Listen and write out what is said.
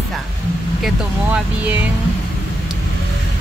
Que tomó a bien.